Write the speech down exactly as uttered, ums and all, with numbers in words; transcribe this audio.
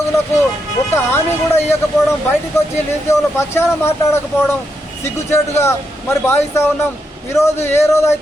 నిరుద్యోగులకు ఒక్క హామీ కూడా ఇవ్వకపోవడం, బయటకు వచ్చి నిరుద్యోగుల పక్షాన మాట్లాడకపోవడం సిగ్గుచేటుగా మరి భావిస్తూ ఉన్నాం. ఈరోజు ఏ రోజు అయితే.